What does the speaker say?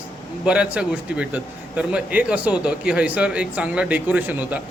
बऱ्याचशा गोष्टी भेटतात. तर मग एक असं होतं की हैसर एक चांगला डेकोरेशन होता.